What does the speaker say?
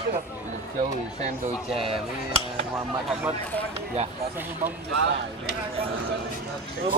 Mộc Châu thì xem đồi chè với hoa mận. Dạ.